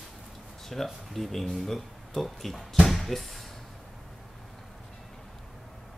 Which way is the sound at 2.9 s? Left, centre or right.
Centre.